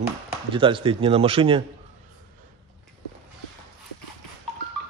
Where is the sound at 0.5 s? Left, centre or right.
Centre.